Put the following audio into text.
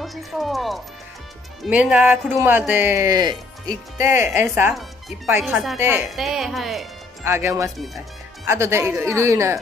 しそう。みんな車で行って餌いっぱい買って、はい、あげますみたいな。後でいろいろ。